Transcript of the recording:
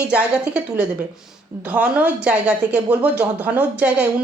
জায়গা থেকে তুলে দেবে। ধনের জায়গা থেকে বলবো, ধনের জায়গায়।